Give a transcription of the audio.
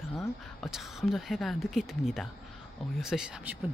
점점 해가 늦게 뜹니다. 6시 30분.